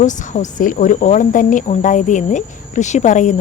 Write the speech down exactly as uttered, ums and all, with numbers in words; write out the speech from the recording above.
Boss ഹൗസിൽ ഒരു ഓളം തന്നെ ഉണ്ടായത് എന്ന് ഋഷി പറയുന്നു.